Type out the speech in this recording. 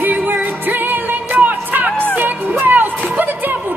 We were drilling your toxic wells, but the devil.